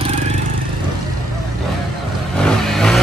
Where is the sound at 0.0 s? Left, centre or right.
Centre.